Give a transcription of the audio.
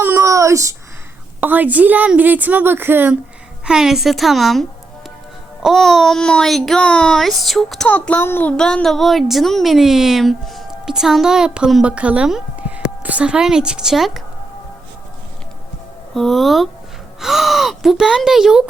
Olmuş. Acilen biletime bakın. Her neyse, tamam. Oh my gosh. Çok tatlı ama bu bende var canım benim. Bir tane daha yapalım bakalım. Bu sefer ne çıkacak? Hop. Bu bende yok.